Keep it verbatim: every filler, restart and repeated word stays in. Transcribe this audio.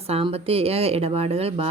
സാമ്പത്തിക ഇടപാടുകൾ.